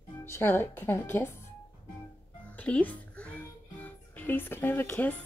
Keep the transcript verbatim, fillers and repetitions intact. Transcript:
Charlotte, can I have a kiss? Please? Please, can I have a kiss?